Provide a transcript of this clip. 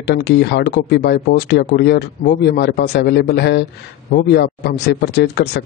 Return की hard copy by post या courier वो भी हमारे पास अवेलेबल है, वो भी आप हमसे परचेज कर सकते।